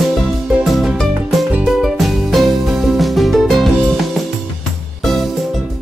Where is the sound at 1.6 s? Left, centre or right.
Centre.